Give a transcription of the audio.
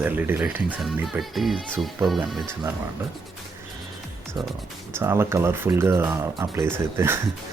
LED lightings అన్నీ పెట్టి సూపర్గా అనిపించింది అనమాట. సో చాలా కలర్ఫుల్గా ఆ ప్లేస్ అయితే.